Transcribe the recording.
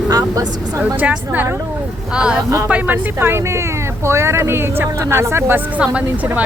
ఆ బస్సుకు సంబంధించిన చేస్తున్నారు. 30 మంది పైనే పోయారని చెప్తున్నారు సార్ బస్సుకు సంబంధించిన.